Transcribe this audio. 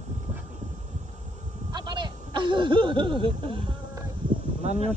当たれ。何を。